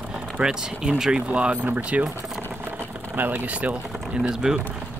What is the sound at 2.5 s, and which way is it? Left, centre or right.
Vehicle, right.